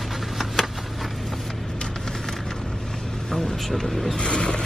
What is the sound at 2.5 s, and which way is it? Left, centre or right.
Vehicle, left.